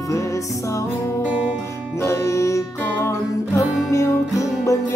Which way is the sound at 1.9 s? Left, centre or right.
Left.